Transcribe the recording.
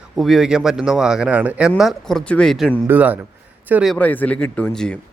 ഉപയോഗിക്കാൻ പറ്റുന്ന വാഹനമാണ്. എന്നാൽ കുറച്ച് വെയിറ്റ് ഉണ്ട് താനും, ചെറിയ പ്രൈസിൽ കിട്ടുകയും ചെയ്യും.